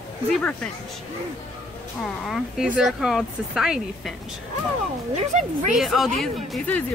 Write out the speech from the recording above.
Zebra finch. Aw, these are called society finch. Oh, there's like See, oh, these are zebra.